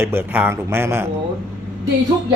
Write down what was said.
เบิกทางถูกไหมแม่ โอ้โหดีทุก